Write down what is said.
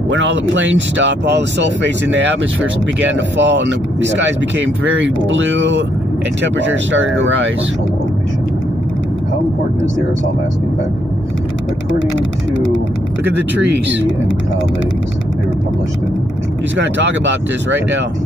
When all the planes stopped, all the sulfates in the atmosphere began to fall, and the skies became very blue, and temperatures started to rise. How important is the aerosol masking effect? According to Look at the trees. And colleagues, they were published in He's going to talk about this right now.